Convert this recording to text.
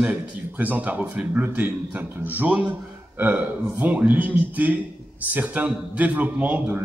Qui présentent un reflet bleuté et une teinte jaune vont limiter certains développements de